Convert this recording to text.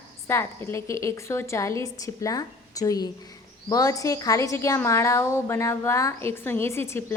7, એટલે કે 140 છીપલા જોઈએ. બ છે, ખાલી જગ્યા માળાઓ બનાવવા 180 છીપલા.